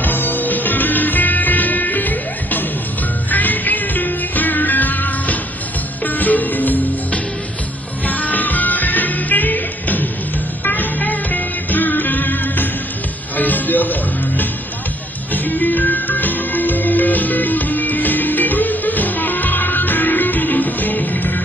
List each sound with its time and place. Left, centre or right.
0.0 s music: left